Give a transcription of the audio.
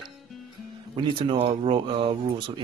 We need to know our rules of